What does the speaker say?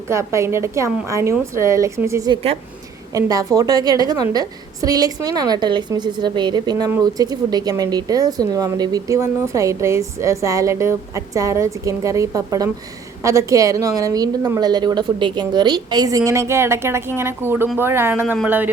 അപ്പം അതിന്റെ ഇടയ്ക്ക് അനുവും ലക്ഷ്മി ചേച്ചിയൊക്കെ ഫോട്ടോ ഒക്കെ എടുക്കുന്നുണ്ട്. ശ്രീലക്ഷ്മി എന്നാണ് കേട്ടോ ലക്ഷ്മി ചേച്ചിയുടെ പേര്. പിന്നെ നമ്മൾ ഉച്ചയ്ക്ക് ഫുഡ് കഴിക്കാൻ വേണ്ടിയിട്ട് സുനിൽ മാമന്റെ വീട്ടിൽ വന്നു. Fried rice, salad, അച്ചാറ്, ചിക്കൻ കറി, പപ്പടം അതൊക്കെയായിരുന്നു. അങ്ങനെ വീണ്ടും നമ്മളെല്ലാവരും കൂടെ ഫുഡ് കഴിക്കാൻ കയറി. ഗൈസ്, ഇങ്ങനെയൊക്കെ ഇടയ്ക്കിടയ്ക്ക് ഇങ്ങനെ കൂടുമ്പോഴാണ് നമ്മളൊരു